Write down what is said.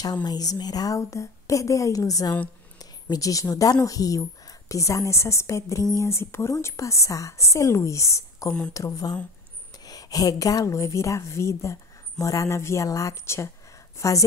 Uma esmeralda, perder a ilusão, me desnudar no rio, pisar nessas pedrinhas e por onde passar, ser luz como um trovão. Regalo é virar vida, morar na Via Láctea, fazer.